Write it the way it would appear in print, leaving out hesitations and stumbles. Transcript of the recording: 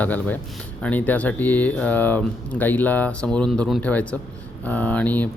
लागायला पाहिजे आणि त्यासाठी गाईला समोरून धरून ठेवायचं आणि.